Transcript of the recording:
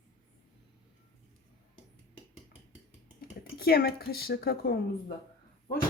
Evet, 2 yemek kaşığı kakaomuzu da.